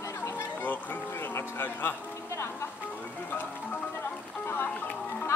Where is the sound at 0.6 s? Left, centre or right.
Left.